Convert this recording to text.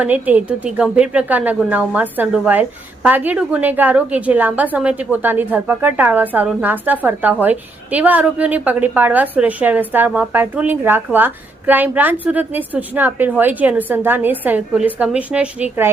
બને તે હેતુથી ગંભીર પ્રકારના ગુનાઓમાં સંડોવાયેલ ભાગેડુ ગુનેગારો કે જે લાંબા સમયથી પોતાની ધરપકડ ટાળવા સારું નાસતા ફરતા હોય તેવા આરોપીઓને પકડી પાડવા સુરત શહેર વિસ્તારમાં પેટ્રોલિંગ રાખવા ક્રાઇમ બ્રાન્ચ સુરતને સૂચના આપેલ હોય, જે અનુસંધાને સંયુક્ત પોલીસ કમિશનર શ્રી.